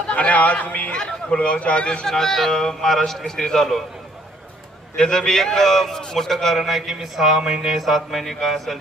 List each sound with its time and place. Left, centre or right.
0.1 s a man's voice: left
0.9 s speech: left
2.0 s a man's voice: centre
4.9 s a man's voice: centre
7.8 s a man's voice: centre